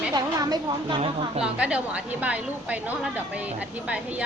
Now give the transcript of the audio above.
แต่ว่ามาไม่พร้อมกันนะคะ เราก็เดี๋ยวหมออธิบายลูกไปเนาะแล้วเดี๋ยวไปอธิบายให้ญาติ